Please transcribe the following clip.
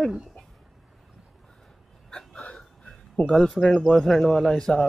Girlfriend boyfriend वाला हिसाब।